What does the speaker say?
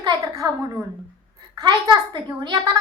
काय तर खा म्हणून. खायचं असतं घेऊन येताना.